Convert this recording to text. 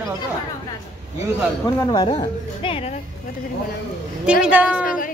Phone गर्नु भएर? तिमी त।